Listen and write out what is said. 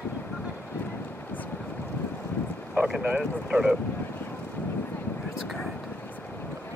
Falcon 9 is in startup. That's good.